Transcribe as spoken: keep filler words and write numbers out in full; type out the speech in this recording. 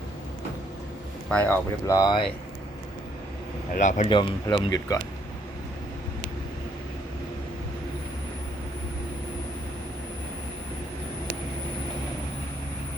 ไฟออกเรียบร้อย รอพัดลมพัดลมหยุดก่อน